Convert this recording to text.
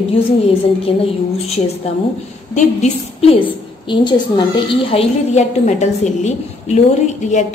Reducing agent కింద use చేస్తాము. They displace ఏం చేస్తుందంటే ఈ highly reactive metals వెళ్ళి లో రియాక్టివ్.